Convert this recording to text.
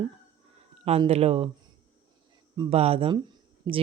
అందులో బాదం.